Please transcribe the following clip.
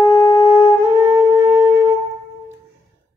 (no speech)